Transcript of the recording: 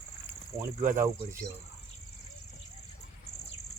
પાણી પીવા જવું પડશે હવે.